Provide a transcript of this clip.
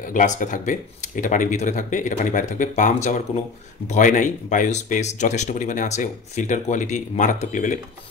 গ্লাসটা থাকবে, এটা পানির ভিতরে থাকবে, এটা পানির বাইরে থাকবে। পাম্প যাওয়ার কোনো ভয় নাই, বায়ু স্পেস যথেষ্ট পরিমাণে আছে, ফিল্টার কোয়ালিটি মারাত্মক লেভেলের।